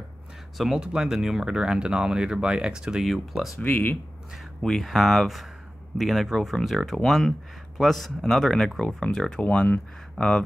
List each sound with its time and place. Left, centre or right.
0.6 s speech: centre
3.6 s speech: left
4.6 s speech: centre